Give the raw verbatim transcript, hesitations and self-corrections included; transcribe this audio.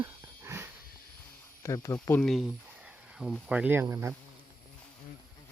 แต่ตัวปุ้นนี่ เอาควายเลี้ยงกันครับ